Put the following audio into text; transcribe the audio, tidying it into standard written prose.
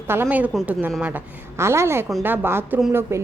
తల మీదకు ఉంటుందన్నమాట. అలా లేకుండా బాత్రూంలోకి వెళ్ళి.